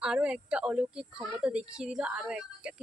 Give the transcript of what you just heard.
আরও একটা অলৌকিক ক্ষমতা দেখিয়ে দিল, আরও একটা।